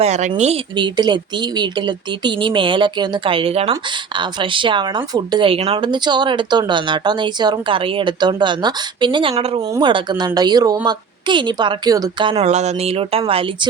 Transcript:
ഇറങ്ങി വീട്ടിലെത്തിയിട്ട് ഇനി മേലൊക്കെ ഒന്ന് കഴുകണം, ഫ്രഷ് ആവണം, ഫുഡ് കഴിക്കണം. അവിടെ നിന്ന് ചോറ് എടുത്തുകൊണ്ട് വന്നു കേട്ടോ, നെയ്ച്ചോറും കറിയും എടുത്തുകൊണ്ട് വന്നു. പിന്നെ ഞങ്ങളുടെ റൂം കിടക്കുന്നുണ്ടോ, ഈ റൂമൊക്കെ ഇനി പറക്കി ഒതുക്കാനുള്ളതാണ്. നീലൂട്ടൻ വലിച്ച്.